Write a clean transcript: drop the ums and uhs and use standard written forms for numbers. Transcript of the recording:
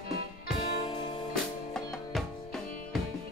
(no speech)